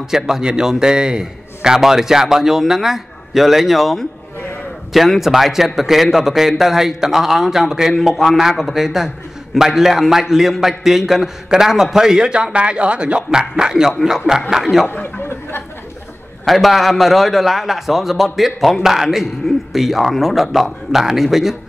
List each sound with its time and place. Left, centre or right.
0.1 s a man's voice: centre
14.9 s a sound: left
16.4 s a man's voice: centre